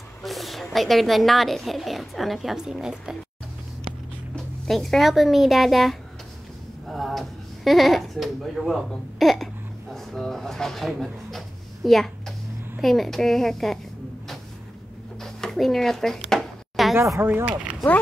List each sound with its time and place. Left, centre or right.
0.2 s a woman's voice: centre
4.6 s a woman's voice: centre
11.0 s a sound: centre
12.8 s a woman's voice: centre
15.1 s a sound: centre
17.2 s speech: right